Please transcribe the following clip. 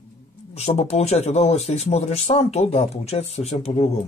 чтобы получать удовольствие и смотришь сам, то да, получается совсем по-другому.